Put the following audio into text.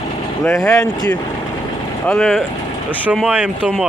Легенькі, але що маємо, то маємо.